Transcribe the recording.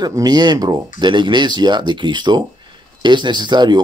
Miembro de la Iglesia de Cristo es necesario